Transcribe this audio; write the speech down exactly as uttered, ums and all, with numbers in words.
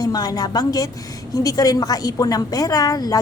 Yung mga nabanggit, hindi ka rin makaipon ng pera.